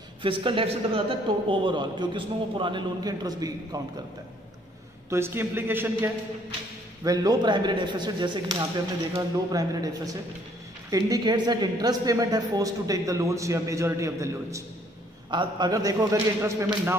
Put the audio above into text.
Fiscal deficit बताता है तो ओवरऑल, क्योंकि उसमें वो पुराने लोन के इंटरेस्ट भी काउंट करता है। तो इसकी इंप्लीकेशन क्या है? Well, low primary deficit, जैसे कि यहाँ पे हमने देखा low primary deficit indicates that interest payment है forced to take the loans या majority of the loans. अगर देखो, अगर ये इंटरेस्ट पेमेंट ना